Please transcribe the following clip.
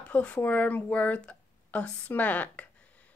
Perform worth a smack.